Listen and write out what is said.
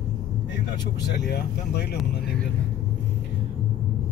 Evler çok güzel ya. Ben bayılıyorum bunların evlerine.